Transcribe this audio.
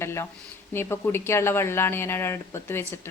ഇനിയിപ്പോൾ കുടിക്കാനുള്ള വെള്ളമാണ് ഞാൻ അവിടെ അടുപ്പത്ത് വെച്ചിട്ടുള്ളത്.